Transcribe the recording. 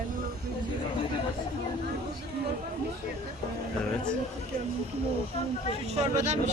Evet. Şu çorbadan.